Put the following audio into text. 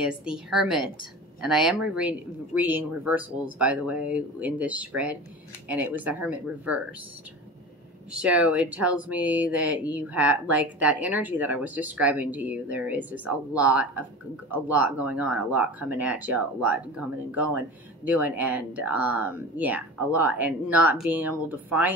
Is the Hermit. And I am reading reversals, by the way, in this spread. And it was the Hermit reversed. So it tells me that you have, like, that energy that I was describing to you. There is just a lot going on, a lot coming at you, a lot coming and going, doing, and yeah, a lot, and not being able to find.